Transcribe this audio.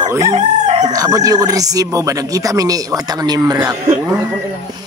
Uy. Abot yung resibo ba? Nagkita mi ni watang nimra ko.